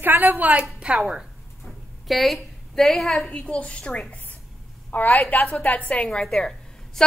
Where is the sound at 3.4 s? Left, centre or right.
Centre.